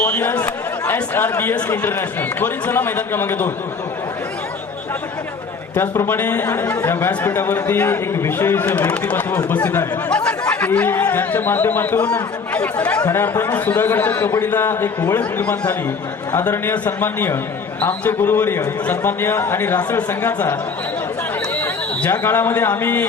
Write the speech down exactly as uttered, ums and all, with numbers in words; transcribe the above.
Warriors S R B S international. त्वरित चला मैदान क्रमांक दोन. त्याचप्रमाणे या व्यासपीठावरती एक विशेष व्यक्तिमत्व उपस्थित आहे की ज्यांच्या माध्यमातून खऱ्या अर्थानं सुधागडच्या कबड्डीला एक ओळख निर्माण झाली. आदरणीय सन्माननीय आमचे गुरुवर्य सन्माननीय आणि रासळ संघाचा ज्या काळामध्ये आम्ही.